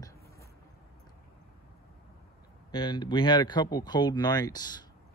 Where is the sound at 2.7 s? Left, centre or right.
Centre.